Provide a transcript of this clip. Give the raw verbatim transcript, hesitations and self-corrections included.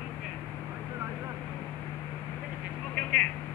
オッケーオッケー。